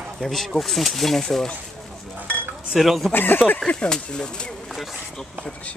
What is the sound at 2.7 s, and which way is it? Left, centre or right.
Speech, centre.